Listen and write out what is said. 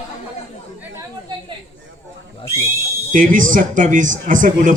23-27 असं गुण.